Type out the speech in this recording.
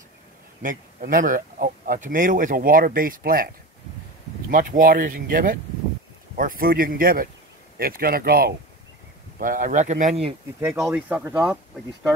Remember, a tomato is a water-based plant. As much water as you can give it, or food you can give it, it's gonna go. But I recommend you take all these suckers off, like you start.